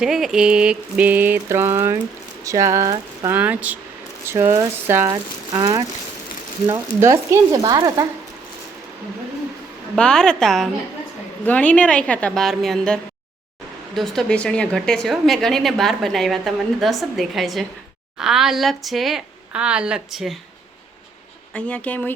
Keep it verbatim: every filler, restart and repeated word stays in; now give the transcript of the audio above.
એક, બે, ત્રણ, ચાર, પાંચ, છ, સાત, આઠ, નવ, દસ. કેમ છે? બાર હતા, બાર હતા. ગણીને રાખ્યા હતા બાર મેં અંદર. દોસ્તો, બે ચણિયા ઘટે છે હો. મેં ગણીને બાર બનાવ્યા હતા, મને દસ જ દેખાય છે. આ અલગ છે, આ અલગ છે. અહીંયા ક્યાંય.